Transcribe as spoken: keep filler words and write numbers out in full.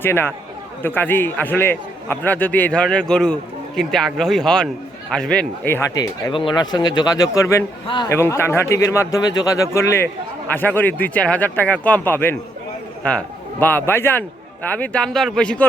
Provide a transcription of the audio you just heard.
না। তো কাজেই আসলে আপনারা যদি এই ধরনের গরু কিনতে আগ্রহী হন, আসবেন এই হাটে এবং ওনার সঙ্গে যোগাযোগ করবেন এবং তানহা টিভির মাধ্যমে যোগাযোগ করলে আশা করি দুই চার হাজার টাকা কম পাবেন। হ্যাঁ, বা ভাইজান, আমি দাম দর বেশি।